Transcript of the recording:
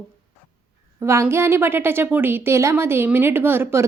वांगे आणि बटाट्याच्या फोडी तेलामध्ये मिनिटभर.